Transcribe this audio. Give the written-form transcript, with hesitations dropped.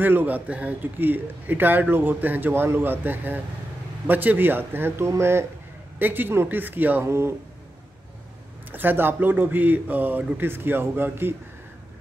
लोग आते हैं, क्योंकि रिटायर्ड लोग होते हैं, जवान लोग आते हैं, बच्चे भी आते हैं। तो मैं एक चीज़ नोटिस किया हूँ, शायद आप लोगों ने भी नोटिस किया होगा कि।